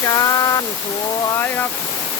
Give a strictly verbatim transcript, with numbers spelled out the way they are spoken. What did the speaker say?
จารย์สวยครับ